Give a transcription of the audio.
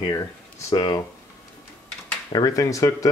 Here. So everything's hooked